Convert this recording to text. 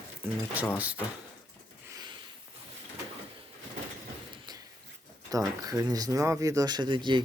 Не часто. Так, не знімав відео ще тоді.